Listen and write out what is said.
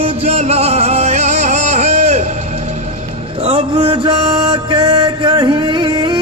जलाया है, तब जाके कहीं।